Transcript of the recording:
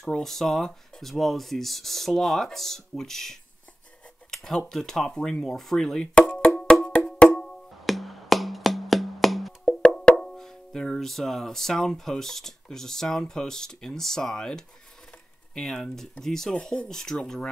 Scrollsaw, as well as these slots, which help the top ring more freely. There's a sound post. There's a sound post inside, and these little holes drilled around.